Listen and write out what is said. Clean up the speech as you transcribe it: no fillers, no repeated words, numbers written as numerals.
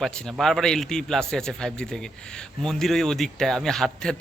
পাচ্ছি না, বারবার LTE প্লাসে আছে 5G থেকে। মন্দির ওই ওদিকটায়, আমি হাঁটতে হাঁটতে।